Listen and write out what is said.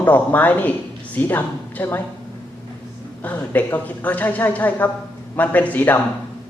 ดอกไม้นี่สีดำใช่ไหม เด็กก็คิดใช่ใช่ใช่ครับ มันเป็นสีดำ